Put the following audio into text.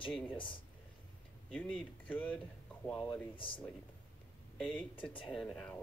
Genius. You need good quality sleep, 8 to 10 hours.